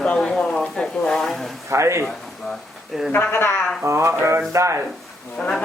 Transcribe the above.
สว600 ใคร กรกฎา อ๋อเอิญได้ กรก